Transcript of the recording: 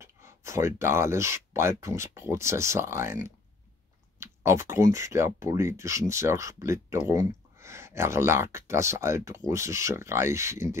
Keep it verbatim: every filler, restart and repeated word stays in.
feudale Spaltungsprozesse ein. Aufgrund der politischen Zersplitterung erlag das Altrussische Reich in